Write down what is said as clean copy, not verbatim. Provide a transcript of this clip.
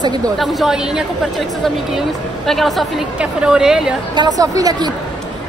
Seguidores. Dá um joinha, compartilha com seus amiguinhos. Pra aquela sua filha que quer furar a orelha. Aquela sua filha que